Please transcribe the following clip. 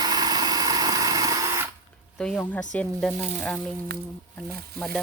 Ito yung hacienda ng aming ano, madam.